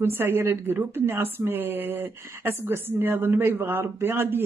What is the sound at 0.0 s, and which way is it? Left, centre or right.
Speech, right.